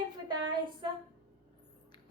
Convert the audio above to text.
예쁘다 했어.